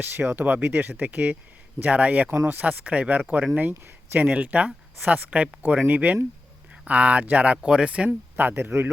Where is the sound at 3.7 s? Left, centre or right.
Right; by 8.1 s centre.